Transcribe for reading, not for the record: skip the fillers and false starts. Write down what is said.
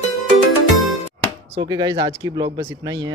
So okay guys, आज की blog बस इतना ही है।